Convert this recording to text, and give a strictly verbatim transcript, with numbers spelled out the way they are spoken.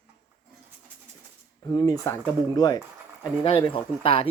นี่มีสารกระบุงด้วย อันนี้น่าจะเป็นของคุณตาที่